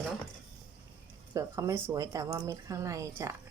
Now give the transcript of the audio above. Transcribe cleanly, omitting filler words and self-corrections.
เนาะ เปลือกเขาไม่สวยแต่ว่าเม็ดข้างในจะ